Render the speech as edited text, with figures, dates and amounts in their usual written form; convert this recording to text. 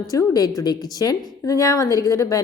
To day to day kitchen. ഇന്ന് ഞാൻ വന്നിരിക്കുന്നത് ഒരു